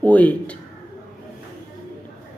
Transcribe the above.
Wait.